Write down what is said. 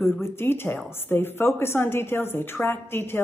Good with details. They focus on details, they track details.